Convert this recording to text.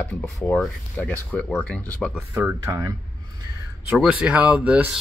Happened before, I guess quit working, just about the third time. So we're going to see how this